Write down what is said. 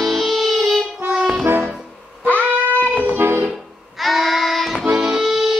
Они.